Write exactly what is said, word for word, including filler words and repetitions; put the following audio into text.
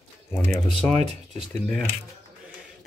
One the other side, just in there.